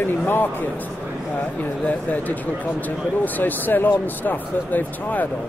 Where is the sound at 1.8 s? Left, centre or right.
Left.